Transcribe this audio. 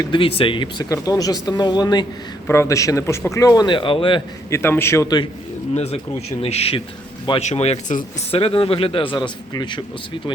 Дивіться, гіпсокартон вже встановлений, правда, ще не пошпакльований, але і там ще отой не закручений щит. Бачимо, як це зсередини виглядає. Зараз включу освітлення.